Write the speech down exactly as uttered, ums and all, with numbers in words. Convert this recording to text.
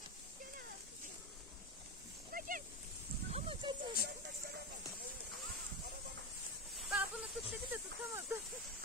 Ama kaçır. Ben bunu tut dedi de tutamadım.